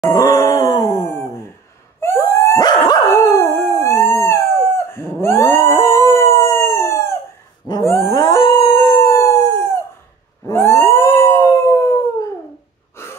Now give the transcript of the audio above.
(no speech)